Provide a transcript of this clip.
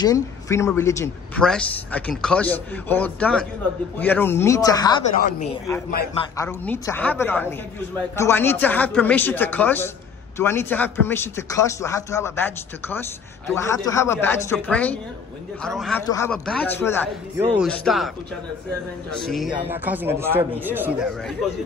Freedom of religion, press. I can cuss. Yeah, Hold on. I don't need to have it on me. I don't need to have it on me. Do I need to have permission to cuss? Do I need to have permission to cuss? Do I have to have a badge to cuss? Do I have to have a badge to pray? I don't have to have a badge for that. Yo, stop. See, I'm not causing a disturbance. You see that, right?